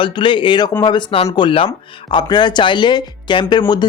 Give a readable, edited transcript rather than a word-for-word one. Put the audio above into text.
তুলে এইরকমভাবে স্নান করলাম। আপনারা চাইলে ক্যাম্পের মধ্যে।